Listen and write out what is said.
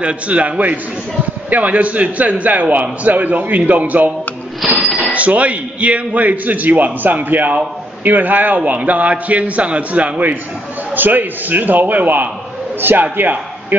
的自然位置，要么就是正在往自然位置中运动中。所以烟会自己往上飘，因为它要往到它天上的自然位置，所以石头会往下掉，因为。